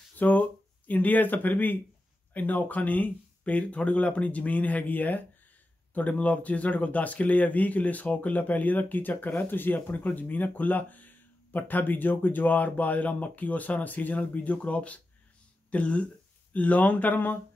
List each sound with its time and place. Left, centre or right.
0.2 s speech: left